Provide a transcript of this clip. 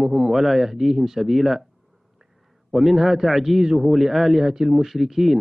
ولا يهديهم سبيلا. ومنها تعجيزه لآلهة المشركين.